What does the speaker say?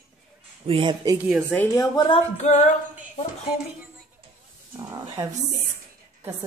We have Iggy Azalea. What up, girl? What up, homie? I have.